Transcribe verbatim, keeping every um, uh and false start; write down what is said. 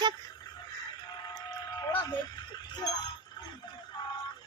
थोड़ा देख।